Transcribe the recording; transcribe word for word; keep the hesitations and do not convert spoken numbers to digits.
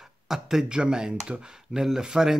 atteggiamento nel fare